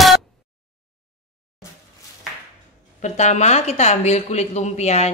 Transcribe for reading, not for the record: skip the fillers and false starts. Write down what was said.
Pertama kita ambil kulit lumpia.